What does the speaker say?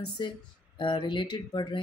से रिलेटेड पढ़ रहे।